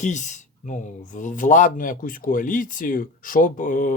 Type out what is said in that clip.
Якісь, ну, владну якусь коаліцію, щоб.